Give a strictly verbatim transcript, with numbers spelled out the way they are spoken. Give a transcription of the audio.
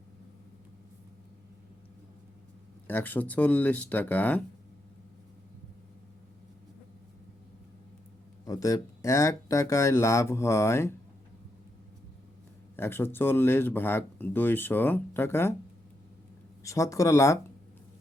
একশো চল্লিশ টাকা। অতএব এক টাকায় লাভ হয় একশো চল্লিশ ভাগ দুইশো টাকা শতকরা লাভ।